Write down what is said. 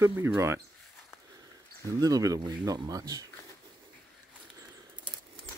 Could be right. A little bit of wind, not much.